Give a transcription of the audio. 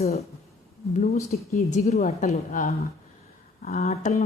Blue sticky జిగురు అట్టలు, ఆ అట్టలను.